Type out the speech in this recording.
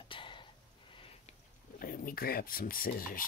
Let me grab some scissors.